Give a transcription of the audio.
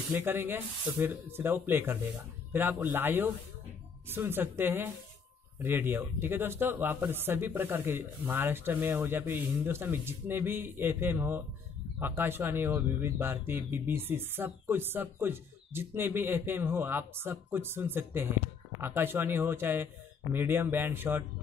Play करेंगे तो फिर सीधा वो प्ले कर देगा। फिर आप लाइव सुन सकते हैं रेडियो। ठीक है दोस्तों, वहाँ पर सभी प्रकार के महाराष्ट्र में हो या फिर हिंदुस्तान में जितने भी FM हो, आकाशवाणी हो, विविध भारती, BBC, सब कुछ जितने भी FM हो आप सब कुछ सुन सकते हैं। आकाशवाणी हो चाहे medium band short.